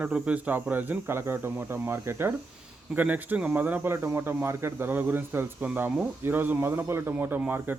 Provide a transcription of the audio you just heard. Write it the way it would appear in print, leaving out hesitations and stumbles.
Rupees top price in Kalakada tomato market. ఇంకా next ఇంకా Madanapalle tomato market ధరల గురించి తెలుసుకుందాము. ఈరోజు మదనపల్లి టమోటా మార్కెట్.